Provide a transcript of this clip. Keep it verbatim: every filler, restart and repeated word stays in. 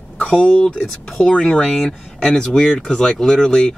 Cold, it's pouring rain, and it's weird because like literally